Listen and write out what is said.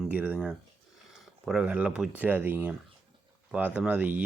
திங்கிறதுங்க. பூரா வெள்ளை பூச்சி அதிகங்க. பார்த்தோம்னா அது.